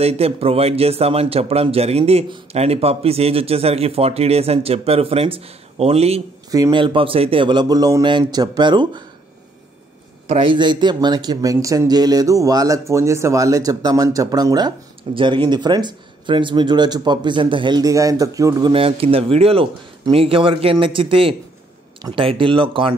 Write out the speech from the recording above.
అయితే ప్రొవైడ్ చేస్తామని చెప్పడం జరిగింది. అండ్ ఈ పప్పీస్ ఏజ్ వచ్చేసరికి 40 డేస్ అని చెప్పారు friends. Only female pups అయితే అవైలబుల్లో ఉన్నాయని చెప్పారు. ప్రైస్ అయితే మనకి మెన్షన్ చేయలేదు, వాళ్ళకి ఫోన్ చేస్తే వాళ్ళే చెప్తామని చెప్పడం కూడా జరిగింది ఫ్రెండ్స్. ఫ్రెండ్స్, మీరు చూడొచ్చు పప్పీస్ ఎంత హెల్తీగా ఎంత క్యూట్గా ఉన్నాయో కింద వీడియోలో. మీకు ఎవరికైనా నచ్చితే టైటిల్లో కాంటాక్ట్.